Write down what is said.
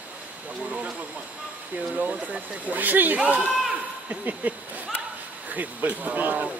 הוא לוקח לו זמן. כי הוא לא רוצה שהכלבים.